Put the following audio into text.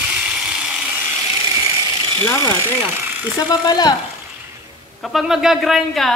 Wala ba? Teka. Isa pa pala. Kapag mag-grind ka,